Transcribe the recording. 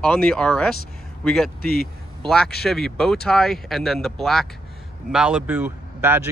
On the RS, we get the black Chevy bow tie and then the black Malibu badging.